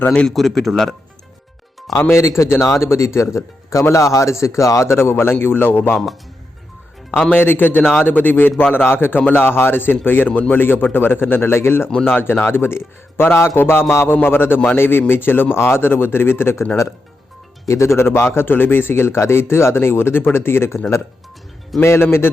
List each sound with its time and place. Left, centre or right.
0.1 s a man's voice: centre
2.0 s speech: left
7.3 s speech: left
17.7 s speech: left